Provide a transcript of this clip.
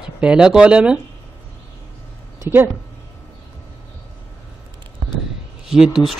पहला कॉलम है, ठीक है, ये दूसरा।